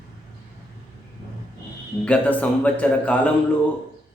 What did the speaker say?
గత సంవత్సర కాలంలో.